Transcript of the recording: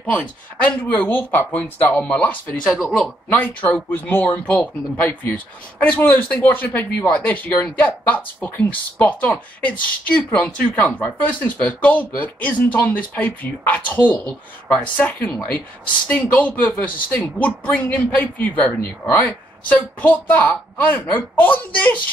Points. NWO Wolfpack pointed out on my last video, he said, look, Nitro was more important than pay-per-views. And it's one of those things, watching a pay-per-view like this, you're going, yeah, that's fucking spot on. It's stupid on two counts, right? First things first, Goldberg isn't on this pay-per-view at all, right? Secondly, Sting, Goldberg versus Sting would bring in pay-per-view revenue, all right? So put that, I don't know, on this